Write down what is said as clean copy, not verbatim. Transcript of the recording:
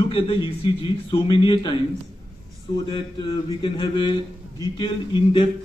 Look at the ECG so many a times so that we can have a detailed, in-depth.